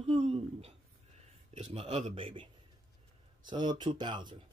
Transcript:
It's my other baby. Sub 2000.